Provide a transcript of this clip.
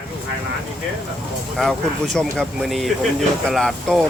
เอาคุณผู้ชมครับมื้อนี้ผมอยู่ตลาดโต้